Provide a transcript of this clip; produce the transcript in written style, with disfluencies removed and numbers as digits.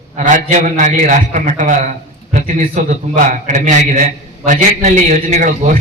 ರಾಜ್ಯವನ್ನಾಗ್ಲಿ ರಾಷ್ಟ್ರ ಮಟ್ಟವ ಪ್ರತಿನಿಧಿಸೋದು ತುಂಬಾ ಕಡಿಮೆ ಆಗಿದೆ. ಬಜೆಟ್ನಲ್ಲಿ ಯೋಜನೆಗಳು ಘೋಷಣೆ.